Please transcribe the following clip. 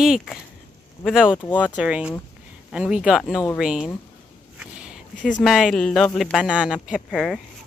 Week without watering, and we got no rain. This is my lovely banana pepper.